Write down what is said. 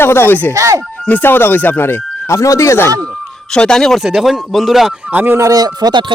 কথা কইছে, মিথ্যা কথা কইছে আপনারে। আপনি ওদিকে যান, শয়তানি করছে। দেখুন বন্ধুরা, আমি ওনারে ফত আটকাই।